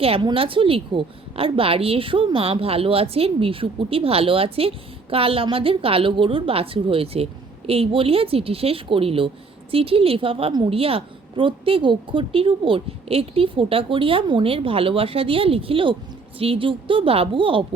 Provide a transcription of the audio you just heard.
কেমন আছো লিখো। আর বাড়ি এসো, মা ভালো আছেন, বিশুপুটি ভালো আছে, কাল আমাদের কালো গরুর বাছুর হয়েছে। এই বলিয়া চিঠি শেষ করিল। চিঠি লিফাফা মুড়িয়া প্রত্যেক অক্ষরটির উপর একটি ফোঁটা করিয়া মনের ভালোবাসা দিয়া লিখিল, শ্রীযুক্ত বাবু।